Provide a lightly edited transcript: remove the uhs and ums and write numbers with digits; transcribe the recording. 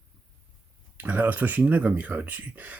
Ale o coś innego mi chodzi.